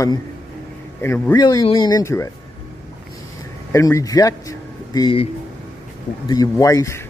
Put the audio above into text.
And really lean into it and reject the white.